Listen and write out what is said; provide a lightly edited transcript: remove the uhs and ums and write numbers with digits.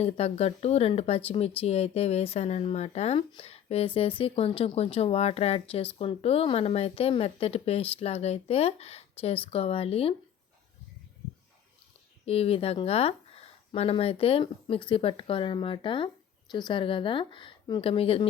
తగ్గట్టు 2 పచ్చిమిర్చి అయితే వేసాను అనమాట. వేసేసి కొంచెం కొంచెం వాటర్ యాడ్ చేసుకుంటూ మనమైతే మెత్తటి పేస్ట్ లాగా అయితే చేసుకోవాలి. ఈ విధంగా మనమైతే మిక్సీ పట్టుకోవాలన్నమాట. చూసారు కదా, ఇంకా.